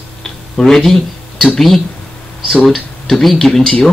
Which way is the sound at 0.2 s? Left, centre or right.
Centre.